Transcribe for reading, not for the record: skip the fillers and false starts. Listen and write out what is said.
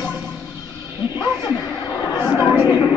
Impossible! The stars never